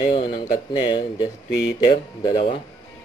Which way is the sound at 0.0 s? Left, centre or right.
Centre.